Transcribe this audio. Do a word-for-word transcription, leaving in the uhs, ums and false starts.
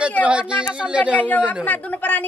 रहे कि ई लेने हो, उ लेने हो। अपना दुनू प्राणी।